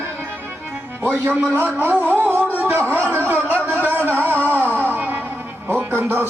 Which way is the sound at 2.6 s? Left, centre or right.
Right.